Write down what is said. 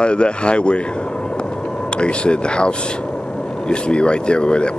That highway. Like I said, the house used to be right there where that